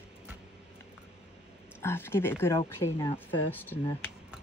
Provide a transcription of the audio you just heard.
I have to give it a good old clean out first and a